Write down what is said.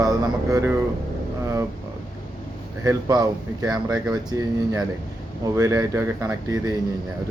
അത് നമുക്കൊരു ഹെൽപ്പാവും. ഈ ക്യാമറയൊക്കെ വെച്ച് കഴിഞ്ഞ് കഴിഞ്ഞാൽ മൊബൈലായിട്ടൊക്കെ കണക്ട് ചെയ്ത് കഴിഞ്ഞ് കഴിഞ്ഞാൽ ഒരു.